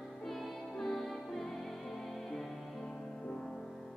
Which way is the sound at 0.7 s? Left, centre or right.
Centre.